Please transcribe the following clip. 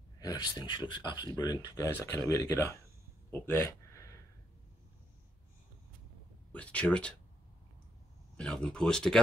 I just think she looks absolutely brilliant, guys. I cannot wait to get her up there with Chirrut and have them posed together.